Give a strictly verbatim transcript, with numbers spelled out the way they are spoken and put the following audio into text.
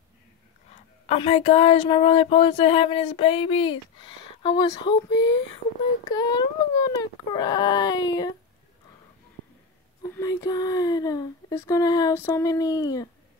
Oh my gosh, my roly polies are having his babies. I was hoping. Oh my god, I'm gonna cry. Oh my god, it's gonna have so many.